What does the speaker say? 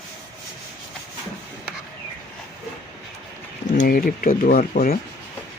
নেগেটিভটা দেওয়ার পরে।